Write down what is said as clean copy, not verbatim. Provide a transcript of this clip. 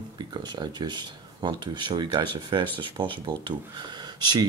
Because I just want to show you guys as fast as possible to see.